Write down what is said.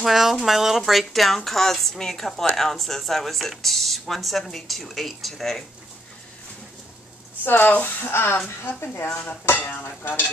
Well, my little breakdown caused me a couple of ounces. I was at 172.8 today. So, up and down, up and down. I've got to